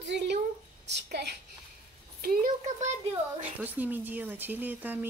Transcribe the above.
Злючка. Злюка бобер. Что с ними делать? Или это